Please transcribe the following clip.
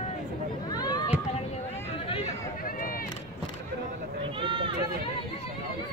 Esta es la que llevo.